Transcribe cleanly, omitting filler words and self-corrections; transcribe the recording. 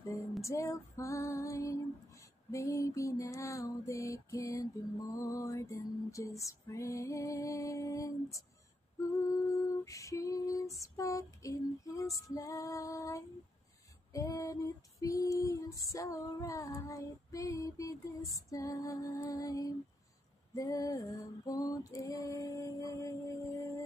Then they'll find maybe now they can be more than just friends. Ooh, she's back in his life, and it feels so right, baby, this time love won't end.